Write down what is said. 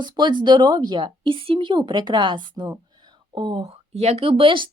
Господь здоров'я і сім'ю прекрасну. Ох, якби ж